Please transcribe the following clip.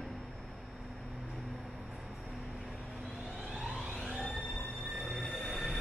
(no speech)